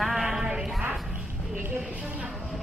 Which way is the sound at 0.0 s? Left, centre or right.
Centre.